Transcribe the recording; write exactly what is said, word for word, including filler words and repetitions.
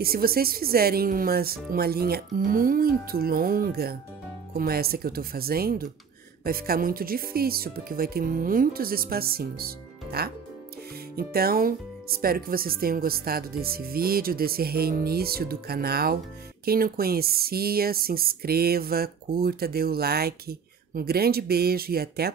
E se vocês fizerem umas, uma linha muito longa, como essa que eu tô fazendo, vai ficar muito difícil, porque vai ter muitos espacinhos, tá? Então, espero que vocês tenham gostado desse vídeo, desse reinício do canal. Quem não conhecia, se inscreva, curta, dê o like. Um grande beijo e até a